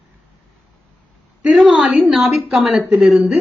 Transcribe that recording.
திருமாலின் நாபிக்கமலத்திலிருந்து